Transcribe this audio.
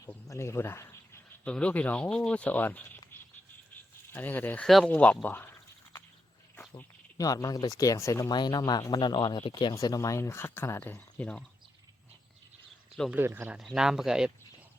ผมอันนี้ก็พูดอ่ะ เบิ่งดูพี่น้องโอ้สะอ่อน อันนี้ก็ได้เครือบกูบอบบ่ ยอดมันก็ไปแกงใส่หน่อไม้เนาะหมากมันอ่อนๆก็ไปแกงใส่หน่อไม้มันคักขนาดเลยพี่น้อง ร่มรื่นขนาดนี้น้ำมันก็เอ็ด